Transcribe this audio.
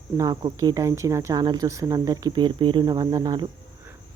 నాకు కేటాయించిన ఛానల్ చూస్తున్న అందరికీ పేరు పేరున వందనాలు.